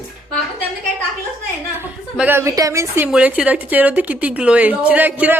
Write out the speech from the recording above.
मग आपण त्यांनी काही टाकलंच नाही ना, फक्त बघा, विटॅमिन सी मुळे चिरागच्या चेहऱ्यावरती किती ग्लो आहे. चिराग, चिराग.